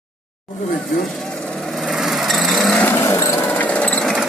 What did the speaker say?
Bunu bekliyoruz.